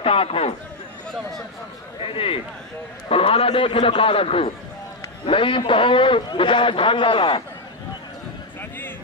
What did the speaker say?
آکھو۔ جی۔ پہلوانا ݙیکھ لو کاغذ کوں۔ نعیم پہوڑ، مجاہد جھنگ والا۔